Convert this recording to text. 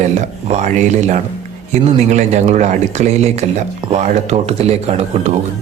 അല്ല, വാഴയിലാണ്. ഇന്ന് നിങ്ങളെ ഞങ്ങളുടെ അടുക്കളയിലേക്കല്ല, വാഴത്തോട്ടത്തിലേക്കാണ് കൊണ്ടുപോകുന്നത്.